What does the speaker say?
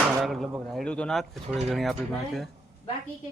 આગળ લગભગ રાયડું તો નાખશે થોડી ઘણી આપણી પાસે. બાકી કે.